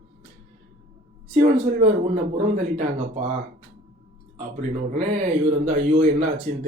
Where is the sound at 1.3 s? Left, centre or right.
Right.